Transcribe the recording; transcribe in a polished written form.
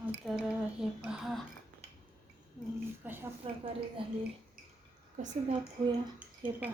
तर हे पहा कशा प्रकारे झाले, कसं दाखवूया हे पहा.